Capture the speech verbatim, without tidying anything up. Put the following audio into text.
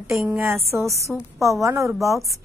So சூப்பரான ஒரு box.